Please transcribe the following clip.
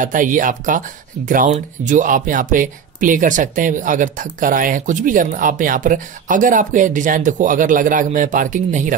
आता है ये आपका ग्राउंड जो आप यहाँ पे प्ले कर सकते हैं अगर थक कर आए हैं, कुछ भी करना आप यहाँ पर। अगर आपको डिजाइन देखो, अगर लग रहा है कि मैं पार्किंग नहीं।